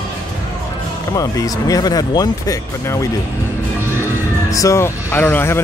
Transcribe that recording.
Come on, bees. We haven't had one pick, but now we do. So, I don't know. I haven't